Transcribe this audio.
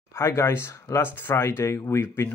Hi guys, last Friday we've been